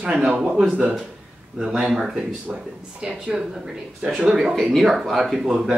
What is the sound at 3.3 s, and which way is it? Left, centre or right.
Speech, centre.